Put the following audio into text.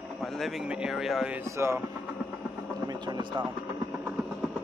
My living area is, let me turn this down.